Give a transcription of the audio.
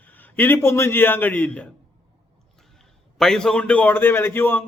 ഇനിയിപ്പോ ഒന്നും ചെയ്യാൻ കഴിയില്ല. പൈസ കൊണ്ട് കോടതിയെ വിലയ്ക്ക് വാങ്ങും.